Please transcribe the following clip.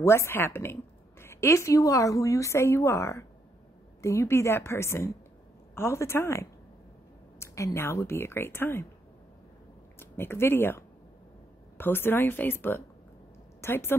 What's happening? If you are who you say you are, then you be that person all the time. And now would be a great time. Make a video. Post it on your Facebook. Type something.